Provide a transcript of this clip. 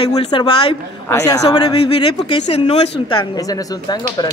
I Will Survive, o sea, sobreviviré, porque ese no es un tango. Ese no es un tango, pero